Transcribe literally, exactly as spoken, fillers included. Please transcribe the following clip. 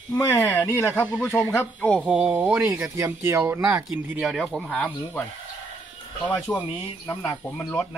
แม่นี่แหละครับคุณผู้ชมครับ โอ้โห นี่กระเทียมเจียวน่ากินทีเดียวเดี๋ยวผมหาหมูก่อน เพราะว่าช่วงนี้น้ำหนักผมมันลดนะ